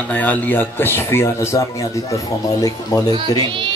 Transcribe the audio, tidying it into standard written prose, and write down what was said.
आलिया कशफिया निज़ामिया दी तरफों मालिक मौला करीम।